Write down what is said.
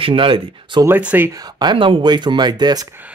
Functionality. So let's say I'm now away from my desk.